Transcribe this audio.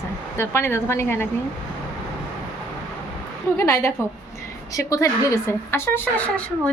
তার পানি দাও, পানি খায় নাকি? ঢুকে নাই, দেখো সে কোথায় ঢুকে গেছে। আসো আসো আসো আসো।